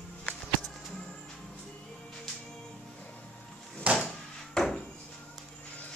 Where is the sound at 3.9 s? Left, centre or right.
Right.